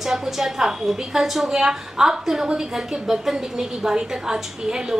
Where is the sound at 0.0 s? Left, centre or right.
Centre.